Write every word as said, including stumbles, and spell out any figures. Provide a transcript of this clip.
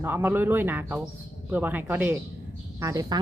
เนาะเอามาโรยๆหน้าเขา เพื่อว่าให้เขาได้ อ่าได้ฟัง